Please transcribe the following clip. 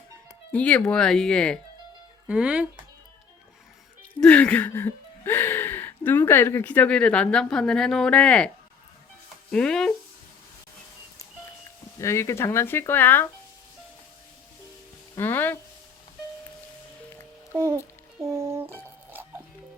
이게 뭐야, 이게? 응? 누가 이렇게 기저귀를 난장판을 해놓으래? 응? 야, 이렇게 장난칠 거야? 응?